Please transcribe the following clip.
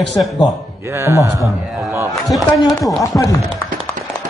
Except God. Allah Subhanahu. Allah. Saya tanya tu, apa dia?